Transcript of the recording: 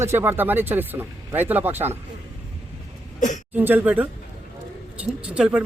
చేపడతామని హెచ్చరిస్తున్నాం రైతుల పక్షాన. చించల్పేట.